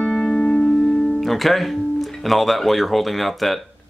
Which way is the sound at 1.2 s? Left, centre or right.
Centre.